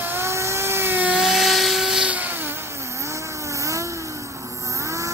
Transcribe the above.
(no speech)